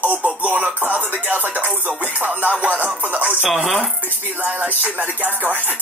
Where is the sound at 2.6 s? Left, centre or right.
Right.